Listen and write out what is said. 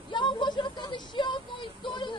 Я вам хочу розказати ще одну історію.